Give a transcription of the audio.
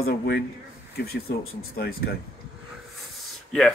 Another win. Give us your thoughts on today's game. Yeah,